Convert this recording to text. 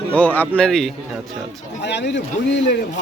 ও আপনারই? আচ্ছা আচ্ছা। আমি একটু ঘুরিয়ে।